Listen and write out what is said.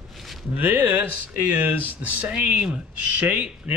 This is the same shape.